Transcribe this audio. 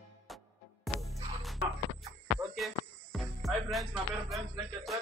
Okay, hi friends, నా పేరు friends snake.